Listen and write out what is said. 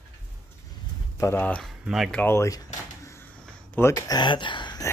But my golly, look at